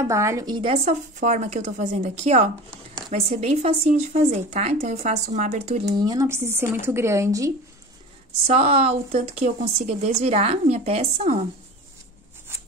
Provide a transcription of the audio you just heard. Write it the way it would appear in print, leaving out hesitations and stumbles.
Trabalho, e dessa forma que eu tô fazendo aqui, ó, vai ser bem facinho de fazer, tá? Então, eu faço uma aberturinha, não precisa ser muito grande, só o tanto que eu consiga desvirar minha peça, ó.